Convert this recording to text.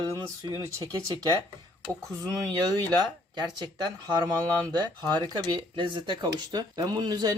Yağını suyunu çeke çeke o kuzunun yağıyla gerçekten harmanlandı. Harika bir lezzete kavuştu. Ben bunun üzerine